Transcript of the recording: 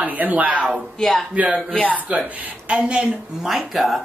And loud. Yeah. Yeah, it's good. And then Micah.